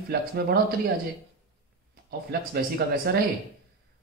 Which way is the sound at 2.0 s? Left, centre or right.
Right.